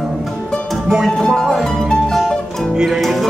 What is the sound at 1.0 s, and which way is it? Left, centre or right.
Music, centre.